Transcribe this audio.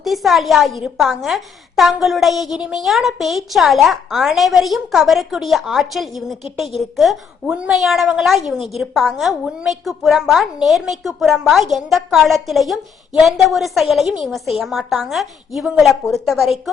புத்திசாலியா இருப்பாங்க. தங்களுடைய இனிமையான பேச்சால அனைவரையும் கவரக்கூடிய ஆற்றல் இவங்க கிட்ட இருக்கு. உண்மையானவங்களா இவங்க இருப்பாங்க. உண்மைக்கு புறம்பா, நேர்மைக்கு புறம்பா எந்த காலத்திலையும் எந்த ஒரு செயலையும் இவங்க செய்ய மாட்டாங்க. இவங்களை பொறுத்த வரைக்கும்.